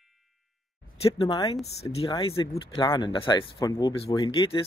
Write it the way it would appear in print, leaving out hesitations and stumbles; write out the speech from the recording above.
Tipp Nummer 1, die Reise gut planen. Das heißt, von wo bis wohin geht es?